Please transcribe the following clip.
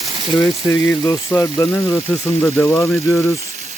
Evet sevgili dostlar, Danen rotasında devam ediyoruz.